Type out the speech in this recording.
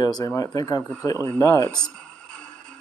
They might think I'm completely nuts.